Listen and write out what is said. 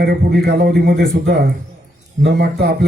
पुढील कालावधीमध्ये सुद्धा न मागता आपल्या.